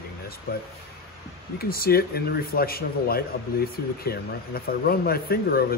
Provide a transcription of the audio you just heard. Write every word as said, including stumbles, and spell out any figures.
This, but you can see it in the reflection of the light, I believe, through the camera. And if I run my finger over